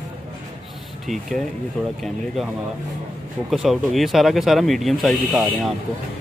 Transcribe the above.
ठीक है, ये थोड़ा कैमरे का हमारा फोकस आउट हो गया। ये सारा का सारा मीडियम साइज़ दिखा रहे हैं आपको।